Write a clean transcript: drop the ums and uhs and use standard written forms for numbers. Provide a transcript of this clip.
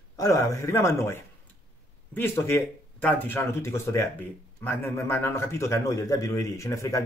Allora, arriviamo a noi. Visto che tanti hanno tutti questo derby, ma non hanno capito che a noi del derby lunedì ce ne frega.